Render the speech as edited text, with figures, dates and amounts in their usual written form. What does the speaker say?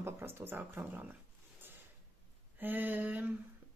Po prostu zaokrąglone.